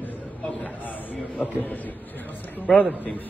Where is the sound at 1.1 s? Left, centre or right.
Left.